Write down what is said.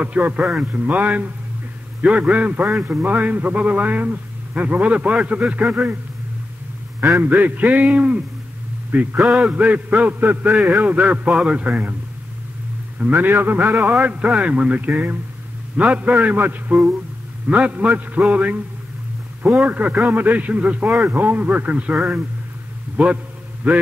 Your parents and mine, your grandparents and mine from other lands and from other parts of this country. And they came because they felt that they held their father's hand. And many of them had a hard time when they came. Not very much food, not much clothing, poor accommodations as far as homes were concerned, but they